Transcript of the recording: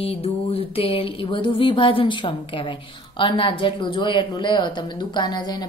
દૂધ, તેલ એ બધું વિભાજનક્ષમ કહેવાય. અનાજ જેટલું જોઈએ એટલું લેવો, તમે દુકાને જઈને.